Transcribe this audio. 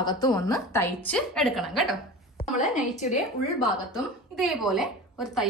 ഭാഗത്തും ഒന്ന് തയ്ച്ച് എടുക്കണം കേട്ടോ. നമ്മൾ നൈറ്റിയുടെ ഉൾഭാഗത്തും ഇതേപോലെ ഒരു തയ്യൽ.